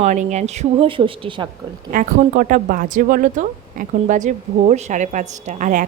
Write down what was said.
Morning and শুভ ষষ্ঠী সকলকে। এখন কটা বাজে বলো তো? এখন বাজে ভোর 5:30। আর।